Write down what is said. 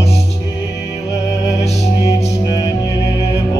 Opuściłeś śliczne niebo.